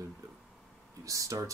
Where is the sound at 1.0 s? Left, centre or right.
Right.